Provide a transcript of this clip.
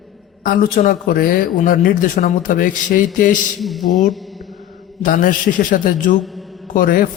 আলোচনা করে ওনার নির্দেশনা মোতাবেক সেই 23 ভোট ধানের শীষের সাথে যোগ করে।